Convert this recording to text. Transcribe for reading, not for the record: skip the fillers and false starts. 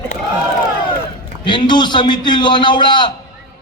हिंदू समिती लोणावळा.